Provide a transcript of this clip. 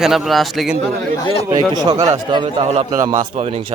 এখানে আপনারা আসলে কিন্তু আপনারা একটু সকালে আসতে হবে, তাহলে আপনারা মাছ পাবেন ইনশাআল্লাহ।